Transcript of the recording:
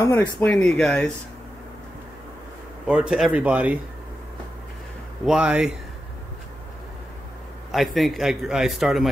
I'm going to explain to you guys, or to everybody, why I think I started my